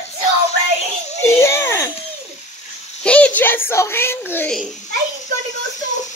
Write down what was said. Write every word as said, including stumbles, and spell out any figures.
So many. Yeah. He just so hungry. He's gonna go so.